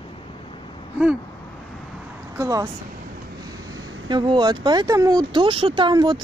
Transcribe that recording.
Класс. Вот, поэтому то, что там вот.